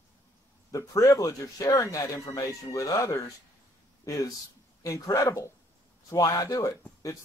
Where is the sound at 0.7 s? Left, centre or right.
Left.